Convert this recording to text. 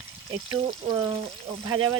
একটু ভাজা।